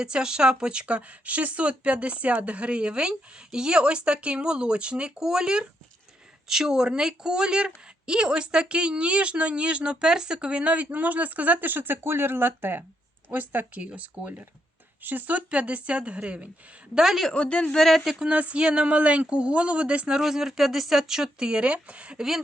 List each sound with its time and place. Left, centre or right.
0.0 s speech: centre
16.9 s speech: centre
17.3 s a man's voice: left
17.7 s speech: centre
18.0 s speech: centre
18.3 s speech: right
20.1 s speech: centre